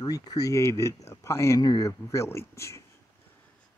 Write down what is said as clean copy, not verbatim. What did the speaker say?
Recreated a pioneer village.